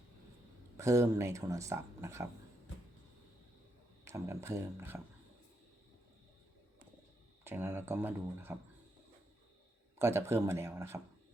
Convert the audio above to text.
เพิ่มในโทรศัพท์นะครับ ทำการเพิ่มนะครับ จากนั้นเราก็มาดูนะครับ ก็จะเพิ่มมาแล้วนะครับ